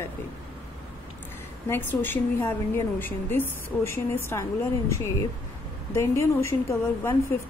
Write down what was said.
Next ocean we have Indian Ocean. This ocean is triangular in shape. The Indian Ocean covers 1/5